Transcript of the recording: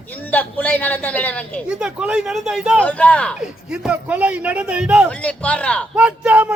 இந்த கொலை நடந்த இடம் எங்கே? இந்த கொலை நடந்த இடம். சொல்றா. இந்த கொலை நடந்த இடம். சொல்லி பாடுறா. பச்சாம.